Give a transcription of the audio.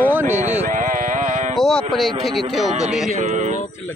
اوہ نہیں، اوہ اپنے ایتھے کتھے اگدے آ۔